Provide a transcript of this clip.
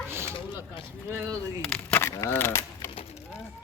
হ্যাঁ।